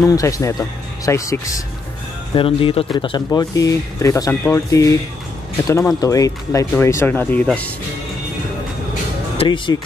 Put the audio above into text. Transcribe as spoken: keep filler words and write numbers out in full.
Anong size na ito? Size six. Meron dito three thousand forty, three thousand forty. Ito naman two eight, Light Racer na Adidas. three six.